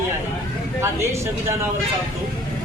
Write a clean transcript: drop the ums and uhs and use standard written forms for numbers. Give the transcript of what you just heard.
आहे. हा देश संविधानावर चालतो.